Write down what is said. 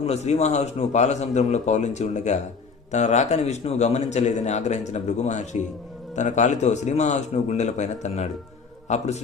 శ్రీ మహావిష్ణువు పాలసముద్రంలో పౌలించి ఉండగా తన రాకని విష్ణువు గమనించలేదని ఆగ్రహించిన భృగు మహర్షి తన కాలితో శ్రీ మహావిష్ణువు గుండెలపైన తన్నాడు. అప్పుడు శ్రీ